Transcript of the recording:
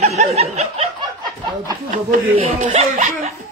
Pikin for go there.